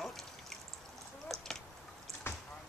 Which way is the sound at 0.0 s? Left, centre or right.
Centre.